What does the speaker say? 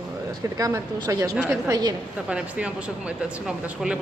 Σχετικά με τους αγιασμούς και τι θα γίνει. Τα πανεπιστήμια, όπως έχουμε, τα σχολεία.